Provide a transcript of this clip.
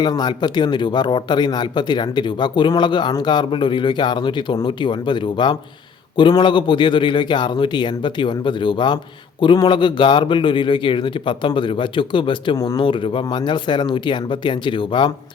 41 രൂപ, റോട്ടറി 42 രൂപ. കുരുമുളക് അൺഗാർബിൾഡ് ഒരു കിലോയ്ക്ക് 699 രൂപ. കുരുമുളക് പുതിയതൊരു കിലോയ്ക്ക് 689 രൂപ. കുരുമുളക് ഗാർബിൾഡ് ഒരു കിലോയ്ക്ക് 719 രൂപ. ചുക്ക് ബെസ്റ്റ് 300 രൂപ. മഞ്ഞൾ സേലം 155 രൂപ.